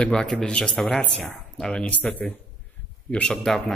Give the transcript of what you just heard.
Była kiedyś restauracja, ale niestety już od dawna.